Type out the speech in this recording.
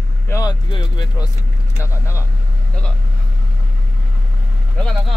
야, 니가 여기 왜 들어왔어? 나가, 나가, 나가, 나가, 나가.